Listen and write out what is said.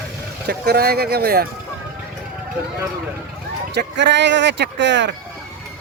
चक्कर आएगा क्या भैया? चक्कर आएगा का चक्कर?